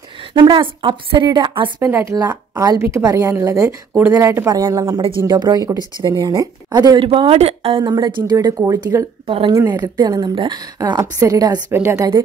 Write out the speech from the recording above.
നമ്മുടെ അപ്സരയുടെ ഹസ്ബൻഡായിട്ടുള്ള ആൽബിക്ക് പറയാനുള്ളത്, കൂടുതലായിട്ട് പറയാനുള്ളത് നമ്മുടെ ജിൻഡോ ബ്രോയെ കുറിച്ച് തന്നെയാണ്. അതെ, ഒരുപാട് നമ്മുടെ ജിന്റോയുടെ ക്വാളിറ്റികൾ പറഞ്ഞ് നിരത്തുകയാണ് നമ്മുടെ അപ്സരയുടെ ഹസ്ബൻഡ്. അതായത്